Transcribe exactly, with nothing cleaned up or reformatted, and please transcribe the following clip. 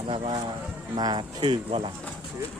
แบบว่ามาถืกบ่ล่ะ